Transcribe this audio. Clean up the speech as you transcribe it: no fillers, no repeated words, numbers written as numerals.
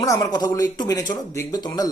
আমার কথাগুলো একটু মেনে চলো, দেখবে তোমরা।